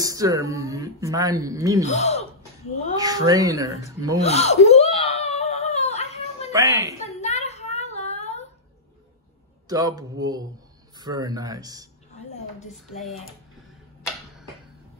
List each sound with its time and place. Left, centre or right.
0.0 s speech: centre
1.9 s speech: left
3.0 s speech: centre
4.2 s whimper: centre
6.5 s speech: centre
7.0 s a sound: centre
9.7 s speech: centre
12.7 s speech: centre